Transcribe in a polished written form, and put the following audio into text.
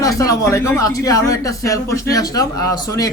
আসসালামু আলাইকুম। আজকে আরো একটা সেল পোস্ট নিয়ে আসলাম, সোনি।